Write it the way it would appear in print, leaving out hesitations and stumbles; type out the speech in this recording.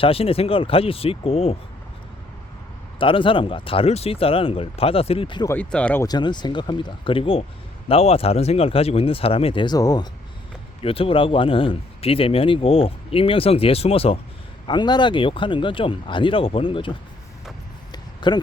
자신의 생각을 가질 수 있고 다른 사람과 다를 수 있다라는 걸 받아들일 필요가 있다라고 저는 생각합니다. 그리고 나와 다른 생각을 가지고 있는 사람에 대해서 유튜브라고 하는 비대면이고 익명성 뒤에 숨어서 악랄하게 욕하는 건 좀 아니라고 보는 거죠. 그런.